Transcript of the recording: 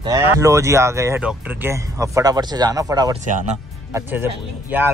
लो जी आ गए हैं डॉक्टर के, अब फटाफट से जाना फटाफट से आना, अच्छे से पूछना यार।